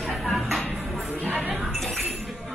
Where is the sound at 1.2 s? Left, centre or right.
Right.